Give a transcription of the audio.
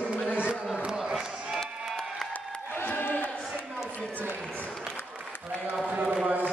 A nice round of applause. I was wearing that same outfit tonight, but I opted otherwise.